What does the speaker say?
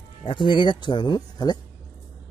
এত রেগে যাচ্ছ কেন তুমি তাহলে?